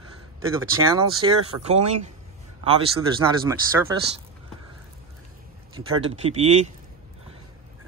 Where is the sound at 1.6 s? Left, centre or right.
Right.